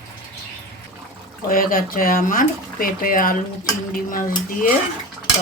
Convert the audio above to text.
হয়ে গেছে আমার পেঁপে আলু চিংড়ি মাছ দিয়ে।